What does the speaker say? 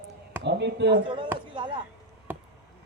Amit.